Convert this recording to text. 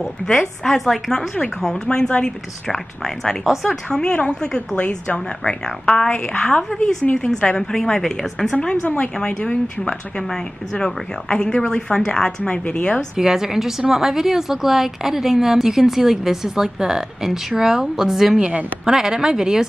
This has like not necessarily calmed my anxiety, but distracted my anxiety. Also, tell me I don't look like a glazed donut right now. I have these new things that I've been putting in my videos, and sometimes I'm like, am I doing too much? Like, is it overkill? I think they're really fun to add to my videos. If you guys are interested in what my videos look like, editing them, you can see like this is like the intro. Let's zoom you in. When I edit my videos,